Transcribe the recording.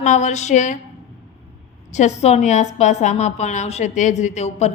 વર્ષે 600ની આસપાસ આમાં પણ આવશે. તે જ રીતે ઉપર.